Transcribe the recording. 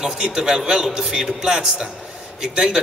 Nog niet, terwijl we wel op de vierde plaats staan. Ik denk dat